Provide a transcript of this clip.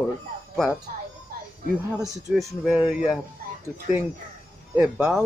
But you have a situation where you have to think about.